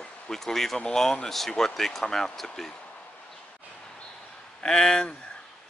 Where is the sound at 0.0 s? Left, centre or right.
Centre.